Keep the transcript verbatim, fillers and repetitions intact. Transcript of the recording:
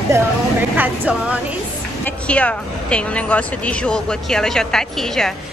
Mercadones. Aqui, ó, tem um negócio de jogo aqui, ela já tá aqui já.